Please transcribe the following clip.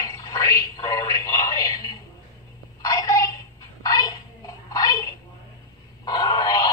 Great roaring lion. Oink, oink, oink, oink.